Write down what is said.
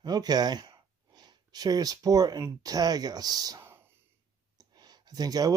Okay. Share your support and tag us. I think I